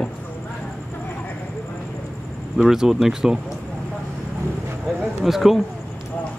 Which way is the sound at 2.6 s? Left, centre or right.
Centre.